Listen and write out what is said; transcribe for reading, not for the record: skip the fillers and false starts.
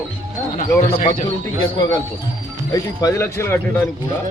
ఎవరన్నా భక్తులు ఉంటే ఇంకెక్కువ కలుపువచ్చు. అయితే ఈ 10 లక్షలు కట్టడానికి కూడా.